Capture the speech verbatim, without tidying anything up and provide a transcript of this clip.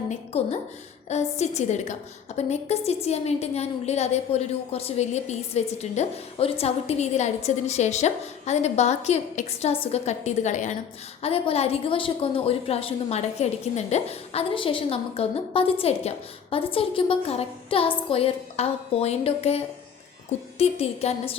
നെക്കൊന്ന് stitch ചെയ്തെടുക്കാം. അപ്പോൾ neck stitch ചെയ്യാൻ വേണ്ടി ഞാൻ ഉള്ളിൽ അതേപോലൊരു കുറച്ച് വലിയ പീസ് വെച്ചിട്ടുണ്ട്. ഒരു ചവിട്ടി വീതിയിൽ അടിച്ചതിന് ശേഷം അതിന്റെ ബാക്കി എക്സ്ട്രാസൊക്കെ കട്ട് ചെയ്ത് കളയാണ്. അതേപോലെ അരികു വശമൊക്കെ ഒന്ന് ഒരു പ്രാവശ്യം ഒന്ന് മടക്കി അടിക്കുന്നുണ്ട്. അതിനുശേഷം നമുക്കൊന്ന് പതിച്ചടിക്കാം. പതിച്ചടിക്കുമ്പോൾ കറക്റ്റ് ആ സ്ക്വയർ ആ പോയിന്റൊക്കെ കുത്തി തിരിക്കാൻ.